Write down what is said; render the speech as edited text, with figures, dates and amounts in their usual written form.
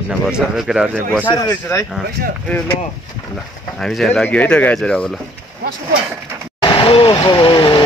हिँड्नुपर्छ। केटाहरू चाहिँ बस्यो। ल हामी चाहिँ लाग्यो है त गाइजहरू अब। ल ओहो।